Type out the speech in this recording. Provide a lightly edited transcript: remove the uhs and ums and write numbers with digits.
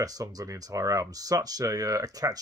Best songs on the entire album. Such a catchy